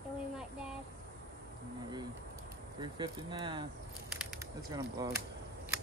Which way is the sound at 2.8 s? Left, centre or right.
Centre.